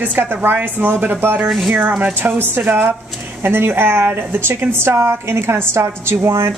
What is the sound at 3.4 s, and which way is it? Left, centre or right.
A woman's voice, right.